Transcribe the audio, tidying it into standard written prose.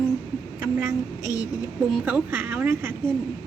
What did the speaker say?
กำลังไอ้ปุ่มขาวๆนะคะขึ้น